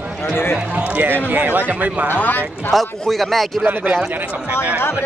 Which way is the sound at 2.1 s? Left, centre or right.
Left.